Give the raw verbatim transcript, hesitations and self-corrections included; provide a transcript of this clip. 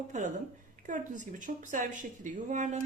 Koparalım. Gördüğünüz gibi çok güzel bir şekilde yuvarlanıyor.